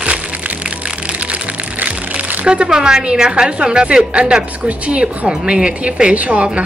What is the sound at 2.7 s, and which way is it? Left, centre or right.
Speech, centre.